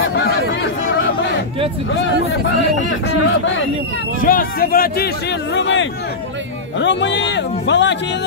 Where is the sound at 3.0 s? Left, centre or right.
Left.